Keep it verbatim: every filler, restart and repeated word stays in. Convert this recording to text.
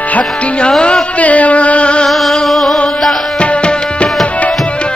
हट्टियां ते।